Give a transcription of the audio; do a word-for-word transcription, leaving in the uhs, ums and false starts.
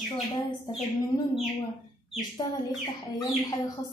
المشروع ده استفاد منه إن هو يشتغل، يفتح، يعمل حاجة خاصة.